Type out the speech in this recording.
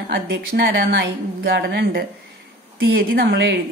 അധ്യക്ഷൻ ആരാന്നായി, ഉദ്ഘാടനം ഉണ്ട്, തീയതി നമ്മൾ എഴുതി.